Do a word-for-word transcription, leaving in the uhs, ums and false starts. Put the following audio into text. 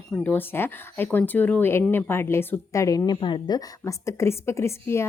Dosa. Hike ಒಂಚೂರು ಎಣ್ಣೆ ಪಾಡ್ಲೆ, ಸುತ್ತಡ್ ಎಣ್ಣೆ ಪಾಡ್ದು ಮಸ್ತ್ ಕ್ರಿಸ್ಪಿ ಕ್ರಿಸ್ಪಿ.